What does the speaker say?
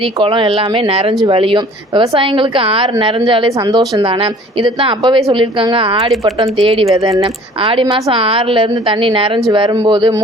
குளம் எல்லாமே நிறைஞ்சு வழியும். விவசாயிங்களுக்கு ஆறு நிறைஞ்சாலே சந்தோஷம் தானே. இதைத்தான் அப்போவே சொல்லியிருக்காங்க, ஆடி பட்டம் தேடி விதைன்னு. ஆடி மாதம் ஆறுலேருந்து தண்ணி நிறைஞ்சு வரும்போது.